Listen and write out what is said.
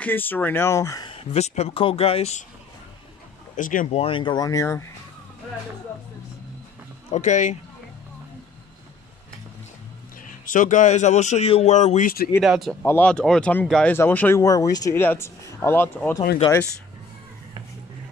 Okay, so right now, this Pepco, guys, it's getting boring around here. Alright, let's go upstairs. Okay. So guys, I will show you where we used to eat at a lot all the time, guys. I will show you where we used to eat at a lot all the time, guys.